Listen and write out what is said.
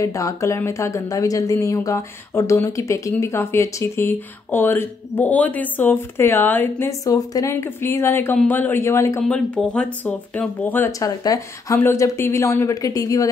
Dark colour में था, गंदा भी जल्दी नहीं होगा और दोनों की पैकिंग भी काफ़ी अच्छी थी और बहुत ही सॉफ्ट थे यार, इतने सॉफ्ट थे ना इनके फ्लीस वाले कंबल और ये वाले कंबल बहुत सॉफ्ट हैं और बहुत अच्छा लगता है। हम लोग जब टीवी लाउंज में बैठ के टीवी वगैरह।